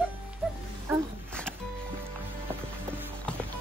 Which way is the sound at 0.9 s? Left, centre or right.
Centre.